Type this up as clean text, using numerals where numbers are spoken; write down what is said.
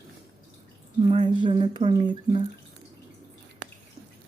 Майже непомітно.